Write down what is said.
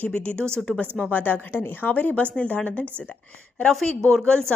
ಬಿದ್ದಿದ್ದು ಸುಟ್ಟು ಭಸ್ಮವಾದ ಘಟನೆ ಹಾವೇರಿ ಬಸ್ ನಿಲ್ದಾಣದಲ್ಲಿ ನಡೆದಿದೆ. ರಫೀಕ್ ಬೋರ್ಗಲ್.